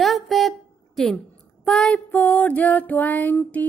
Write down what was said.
15, 5 4 20.